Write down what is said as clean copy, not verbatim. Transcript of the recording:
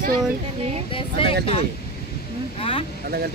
Sol. Anda en el DUI. ¿Ah? Anda en el.